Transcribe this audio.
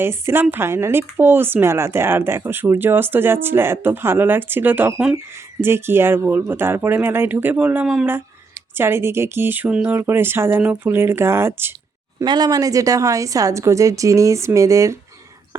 এসেছিলাম ফাইনালি পৌষ মেলাতে। আর দেখো সূর্য অস্ত যাচ্ছিলো, এত ভালো লাগছিল তখন যে কি আর বলবো। তারপরে মেলায় ঢুকে পড়লাম আমরা। চারিদিকে কি সুন্দর করে সাজানো ফুলের গাছ। মেলা মানে যেটা হয় সাজগোজের জিনিস মেয়েদের।